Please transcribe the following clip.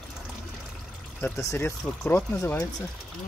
Это средство крот называется?